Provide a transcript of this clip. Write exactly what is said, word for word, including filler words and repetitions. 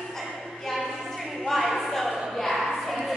Yeah, 'cause he's turning white, so. Yeah.